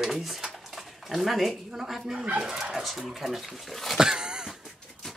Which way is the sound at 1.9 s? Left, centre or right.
Centre.